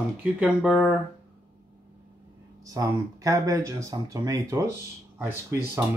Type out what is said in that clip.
Some cucumber, some cabbage and some tomatoes. I squeeze some